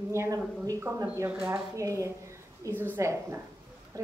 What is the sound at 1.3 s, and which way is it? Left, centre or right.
Speech, centre.